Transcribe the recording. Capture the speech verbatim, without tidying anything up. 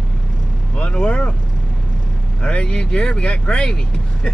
What in the world? All right, you and Jeremy got gravy.